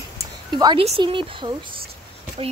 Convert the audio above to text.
You've already seen me post, or